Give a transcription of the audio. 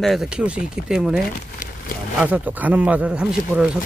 에서 키울 수 있기 때문에 마서 또 가는 마서를 30%를.